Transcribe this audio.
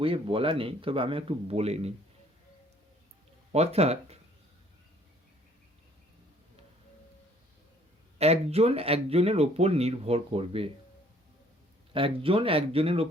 বইয়ে বলা নেই, তবে আমি একটু বলে নিই। অর্থাৎ একজন একজনের ওপর নির্ভর করবে, একজন একজনের।